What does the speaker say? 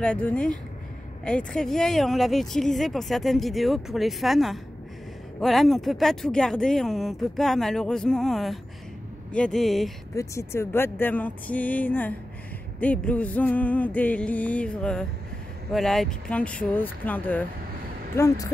L'a donnée. Elle est très vieille, on l'avait utilisée pour certaines vidéos pour les fans. Voilà, mais on peut pas tout garder, on peut pas malheureusement. Il y a des petites bottes d'Amantine, des blousons, des livres, voilà, et puis plein de choses, plein de trucs.